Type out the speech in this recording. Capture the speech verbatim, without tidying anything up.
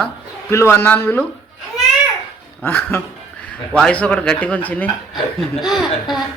పిలువు అన్నాను, పిలువు. వాయిస్ ఒకటి గట్టిగా ఉంచింది.